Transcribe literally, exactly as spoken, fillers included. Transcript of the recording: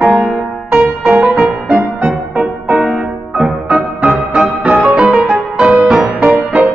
(no speech)